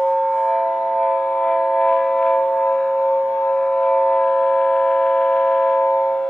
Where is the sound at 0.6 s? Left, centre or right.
Centre.